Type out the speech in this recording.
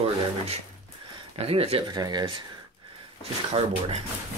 Garbage. I think that's it for tonight, guys. It's just cardboard.